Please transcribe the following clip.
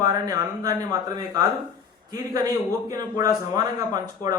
వారిని ఆనందాన్ని మాత్రమే కాదు, తీరికని ఓపికను కూడా సమానంగా పంచుకోవడం.